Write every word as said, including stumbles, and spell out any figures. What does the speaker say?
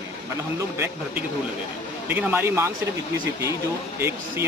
मतलब हम लोग डायरेक्ट भर्ती के थ्रू लगे हैं, लेकिन हमारी मांग सिर्फ इतनी सी थी जो एक सी।